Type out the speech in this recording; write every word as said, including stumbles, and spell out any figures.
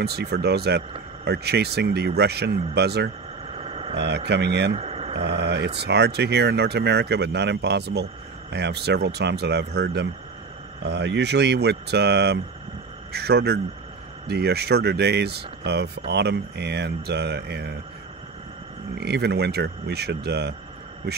For those that are chasing the Russian buzzer uh, coming in. Uh, it's hard to hear in North America, but not impossible. I have several times that I've heard them. Uh, usually with um, shorter, the uh, shorter days of autumn and, uh, and even winter, we should uh, we